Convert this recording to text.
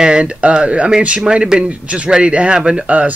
And, I mean, she might have been just ready to have a